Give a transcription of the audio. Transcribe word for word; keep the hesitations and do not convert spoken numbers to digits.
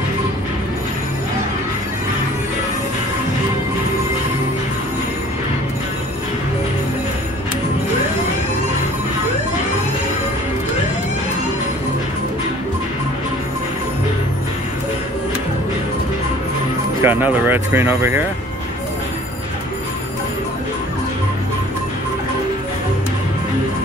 It's got another red screen over here.